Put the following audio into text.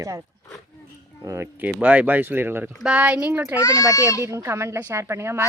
Okay, பாய் பாய் சொல்லி எல்லாருக்கும். பாய். நீங்களும் ட்ரை பண்ணி பார்த்து எப்படி இருக்குன்னு கமெண்ட்ல ஷேர் பண்ணுங்க.